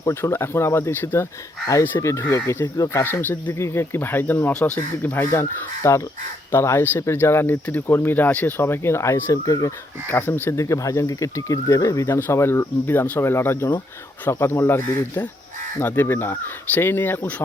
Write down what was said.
করছিল, এখন আবার দেখছি তো আইএসএফে ঢুকে গেছে। কিন্তু কাসেম সিদ্দিকিকে কি ভাইজান, নওশাদ সিদ্দিকী ভাইজান তার আইএসএফের যারা নেত্রী কর্মীরা আছে সবাইকে আইএসএফকে কাসেম সিদ্দিকী ভাইজানকে কি টিকিট দেবে বিধানসভায় লড়ার জন্য শওকত মোল্লার বিরুদ্ধে? না, দেবে না। সেই নিয়ে এখন।